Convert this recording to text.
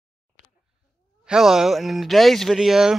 Hello, and in today's video,